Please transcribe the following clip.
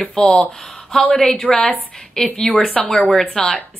Beautiful holiday dress if you are somewhere where it's not